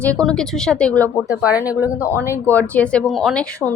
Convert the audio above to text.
যে কোনো কিছুর সাথে এগুলো পরতে পারেন। এগুলো কিন্তু অনেক গর্জিয়াস এবং অনেক সুন্দর।